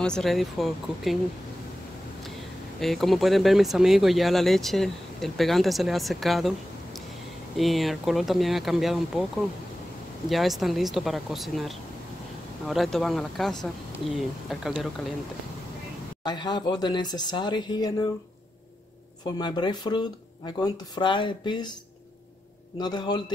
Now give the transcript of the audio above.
It's ready for cooking. Como pueden ver, mis amigos, ya la leche, el pegante se le ha secado y el color también ha cambiado un poco. Ya están listos para cocinar. Ahora estos van a la casa y al caldero caliente. I have all the necessary here now for my breadfruit. I'm going to fry a piece, not the whole thing.